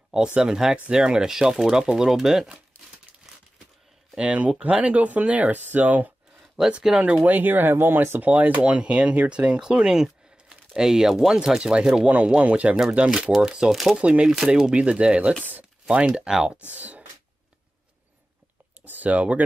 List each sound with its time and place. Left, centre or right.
0.4 s speech: centre
4.2 s speech: right
6.9 s speech: centre
7.2 s speech: right
8.2 s speech: right; by 12.1 s centre
12.1 s speech: right
13.7 s speech: centre
13.9 s speech: right
16.3 s speech: centre
16.7 s speech: right
18.8 s clicking: right